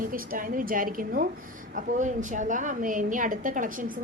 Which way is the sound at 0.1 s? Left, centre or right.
Right.